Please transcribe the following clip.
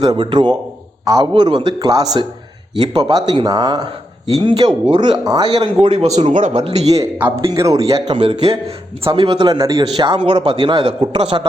விட்டுருவோம். அவர் வந்து கிளாஸு. இப்போ பார்த்தீங்கன்னா இங்கே ஒரு 1000 கோடி வசூல் கூட வரலையே அப்படிங்கிற ஒரு ஏக்கம் இருக்குது. சமீபத்தில் நடிகர் ஷியாம் கூட பார்த்தீங்கன்னா இதை குற்றச்சாட்டாக.